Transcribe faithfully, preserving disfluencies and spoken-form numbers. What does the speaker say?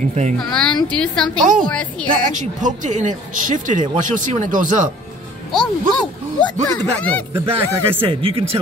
Thing. Come on, do something Oh, for us here. That actually poked it and it shifted it. Watch, you'll see when it goes up. Oh, whoa! What Look at the back though. The back, like I said, you can tell.